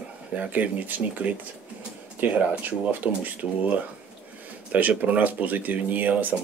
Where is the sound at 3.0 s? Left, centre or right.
Right.